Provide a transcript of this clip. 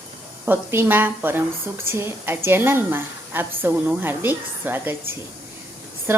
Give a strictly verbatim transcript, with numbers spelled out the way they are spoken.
ભક્તિમાં પરમ સુખ છે. આ ચેનલમાં આપ સૌનું હાર્દિક સ્વાગત છે.